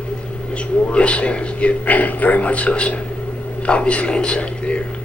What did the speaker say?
Miss Ward, Yes, sir. Things get Very much so, sir. Obviously, sir. Back there.